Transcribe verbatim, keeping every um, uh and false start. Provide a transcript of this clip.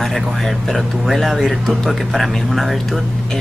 A recoger, pero tuve la virtud, porque para mí es una virtud.